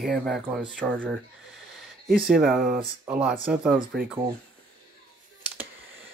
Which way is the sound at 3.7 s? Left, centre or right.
Right.